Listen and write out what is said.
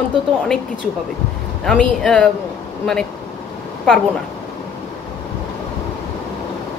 অন্তত অনেক কিছু হবে। আমি মানে পারবো না।